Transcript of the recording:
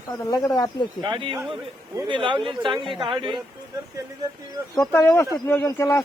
लगड आपलेच आहे. गाडी उभी उभी लावली चांगली का आडवी? स्वतः व्यवस्थित नियोजन केलं.